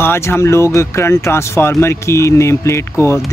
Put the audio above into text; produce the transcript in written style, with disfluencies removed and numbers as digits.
आज हम लोग करंट ट्रांसफार्मर की नेम प्लेट को।